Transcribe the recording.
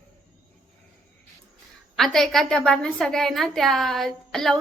आता एका त्या बारण्या सगळ्या आहे ना त्या लावून.